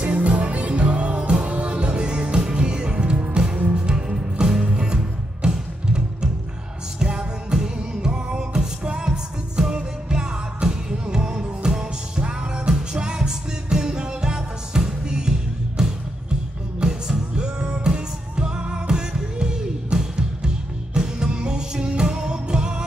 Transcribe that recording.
For me, no more loving again. Scavenging all the scraps, that's all they got here. On the wrong side of the tracks, living my life as a thief. This love is poverty, and emotional.